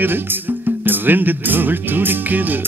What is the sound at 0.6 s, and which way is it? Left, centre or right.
Speech, right.